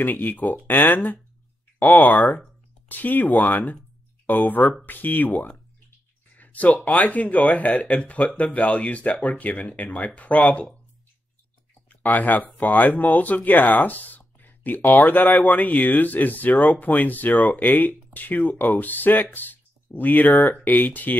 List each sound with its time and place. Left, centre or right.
0.0 s speech: left
11.9 s speech: left